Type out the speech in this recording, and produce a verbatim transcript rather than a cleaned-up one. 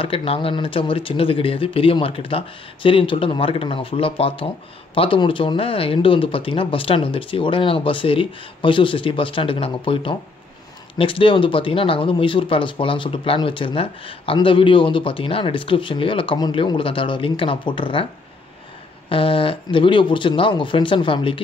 Market நாங்கள் நினச்ச மாதிரி சின்னது கிடையாது, பெரிய மார்க்கெட் தான். சரின்னு சொல்லிட்டு அந்த மார்க்கெட்டை நாங்கள் ஃபுல்லாக பார்த்தோம். பார்த்து முடிச்ச உடனே எண்டு வந்து பார்த்திங்கன்னா பஸ் ஸ்டாண்ட் வந்துடுச்சு. உடனே நாங்கள் பஸ் ஏறி மைசூர் சிட்டி பஸ் ஸ்டாண்டுக்கு நாங்கள் போயிட்டோம். நெக்ஸ்ட் டே வந்து பார்த்திங்கன்னா நாங்கள் வந்து மைசூர் பேலஸ் போகலான்னு சொல்லிட்டு பிளான் வச்சுருந்தேன். அந்த வீடியோ வந்து பார்த்திங்கன்னா நான் டிஸ்கிரிப்ஷன்லேயோ இல்லை கமெண்ட்லேயோ உங்களுக்கு அதோட லிங்க்கை நான் போட்டுடுறேன். இந்த வீடியோ பிடிச்சிருந்தா உங்கள் ஃப்ரெண்ட்ஸ் அண்ட் ஃபேமிலிக்கு.